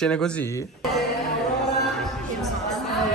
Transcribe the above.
Cene così?